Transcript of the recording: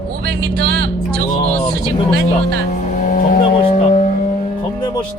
500m 앞 정보 수집 와, 겁나 멋있다. 구간이오다. 겁나 멋있다. 겁나 멋있다.